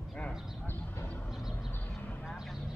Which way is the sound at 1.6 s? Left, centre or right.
Left.